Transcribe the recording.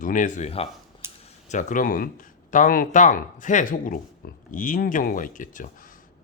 눈의 수의 합. 자, 그러면 땅, 땅, 새 속으로 2인 경우가 있겠죠.